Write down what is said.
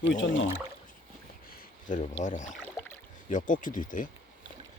이거 있잖아. 기다려봐라. 야, 꼭지도 있다, 야.